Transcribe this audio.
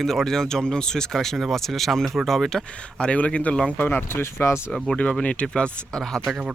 কিন্তু অরিজিনাল জমজম Swiss collection পাচ্ছেন। সামনে পুরোটা হবে এটা। আর এগুলো কিন্তু লং পাবেন 48 প্লাস, বডি পাবেন 80 প্লাস, আর হাতা কাপড়।